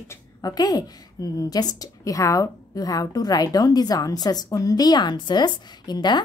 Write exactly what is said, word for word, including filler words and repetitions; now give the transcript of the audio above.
Okay, just you have you have to write down these answers, only answers in the.